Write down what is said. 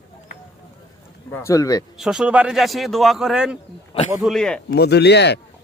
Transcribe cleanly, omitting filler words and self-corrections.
চলবে। শ্বশুর বাড়ি যাচ্ছি, দোয়া করেন মধুলিয়ে। মধুলিয়া।